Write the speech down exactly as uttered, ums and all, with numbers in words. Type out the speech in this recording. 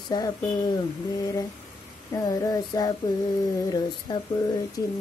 Sape bere, rasa rasa cinta.